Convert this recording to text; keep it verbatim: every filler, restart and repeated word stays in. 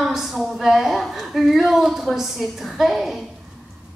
Son verre, l'autre ses traits.